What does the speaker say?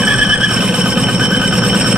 (no speech)